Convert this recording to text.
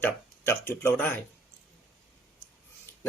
จับจุดเราได้